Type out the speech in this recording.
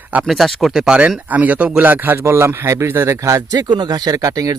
আপনি চাষ করতে পারেন। আমি যতগুলা ঘাস বললাম, হাইব্রিড জাতের ঘাস, যে কোনো ঘাসের কাটিংয়ের।